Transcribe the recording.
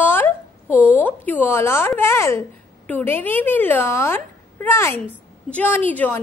All hope you all are well. Today we will learn rhymes. Johnny Johnny.